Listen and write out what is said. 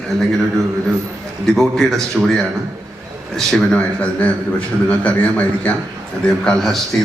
അല്ലെങ്കിൽ ഒരു ഡിവോട്ടിയുടെ സ്റ്റോറിയാണ് ശിവനുമായിട്ട്. അതിനെ ഒരുപക്ഷെ നിങ്ങൾക്കറിയാമായിരിക്കാം. അദ്ദേഹം കാളഹസ്തി.